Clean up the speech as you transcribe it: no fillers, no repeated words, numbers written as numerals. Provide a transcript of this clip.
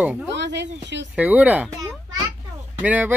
¿Cómo se dice? Shoes. ¿Segura? Mira, pues.